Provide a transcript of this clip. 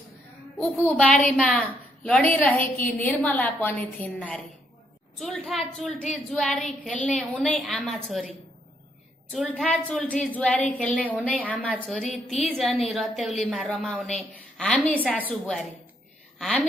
उखुबारीमा लडिरहेकी निर्मला पनि थिइन् नारी। चुल्ठा चुल्ठी जुवारी खेल्ने उनै आमा छोरी। चुल्ठा चुल्ठी जुवारी खेल्ने उनै आमा छोरी, तीज अनि रत्यौलीमा रमाउने हामी सासु बुहारी। हामी।